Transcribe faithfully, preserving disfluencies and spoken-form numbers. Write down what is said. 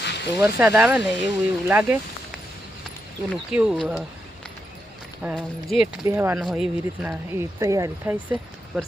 તો વરસાદ આવે ને એવું એવું લાગે, ઓલું કેવું જેઠ બેહવાનો હોય એવી રીતના એ તૈયારી થાય છે.